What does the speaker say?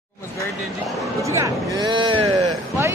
Was very dingy. What you got? Yeah. Why?